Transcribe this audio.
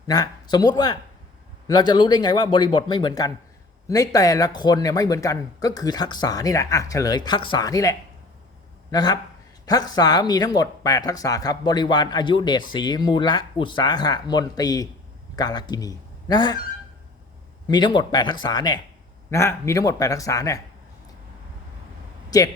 นะสมมุติว่า เราจะรู้ได้ไงว่าบริบทไม่เหมือนกัน ในแต่ละคนเนี่ยไม่เหมือนกันก็คือทักษะนี่แหละอ่ะเฉลยทักษะนี่แหละ นะครับ ทักษะมีทั้งหมด 8 ทักษะครับ บริวารอายุเดชสีมูละอุตสาหะมนตรีกาลกินีนะฮะ มีทั้งหมด 8 ทักษะแน่นะฮะมีทั้งหมด 8 ทักษะแน่7